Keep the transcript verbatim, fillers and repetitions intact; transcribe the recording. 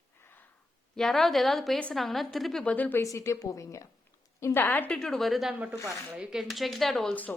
யாராவது ஏதாவது பேசுனாங்கன்னா திருப்பி பதில் பேசிட்டே போவீங்க. இந்த ஆட்டிடியூட் வருதான்னு மட்டும் பாருங்களேன். You can check that also.